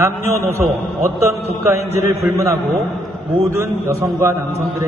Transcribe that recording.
남녀노소 어떤 국가인지를 불문하고 모든 여성과 남성들의.